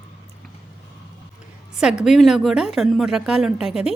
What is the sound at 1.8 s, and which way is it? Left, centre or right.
A woman's voice, centre.